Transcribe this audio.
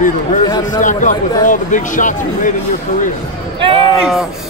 Where does it stack up with all the big shots you made in your career?